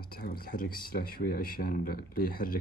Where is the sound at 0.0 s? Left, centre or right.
Left.